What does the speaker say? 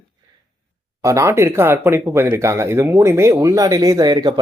நாட்டிற்கு அர்ப்பணிப்பு பண்ணியிருக்காங்க. இது மூணுமே உள்நாட்டிலேயே தயாரிக்கப்பட்ட.